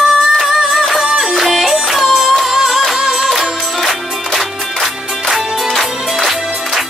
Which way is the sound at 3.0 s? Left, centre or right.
Right.